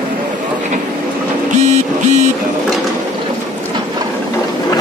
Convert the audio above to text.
(no speech)